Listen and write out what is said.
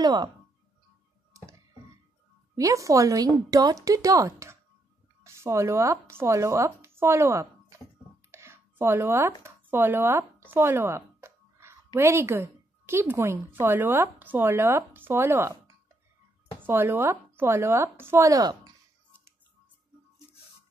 Up. We are following dot to dot. Follow up, follow up, follow up. Follow up, follow up, follow up. Very good. Keep going. Follow up, follow up, follow up. Follow up, follow up, follow up.